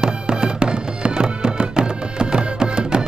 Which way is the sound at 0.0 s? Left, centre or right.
Right.